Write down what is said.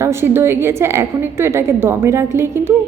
সিদ্ধ হয়ে গিয়েছে। এখন একটু এটাকে দমে রাখলেই কিন্তু